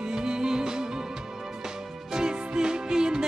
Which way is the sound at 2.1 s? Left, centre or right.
Right.